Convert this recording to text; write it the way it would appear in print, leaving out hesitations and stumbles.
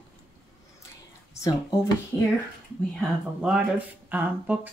So over here we have a lot of books.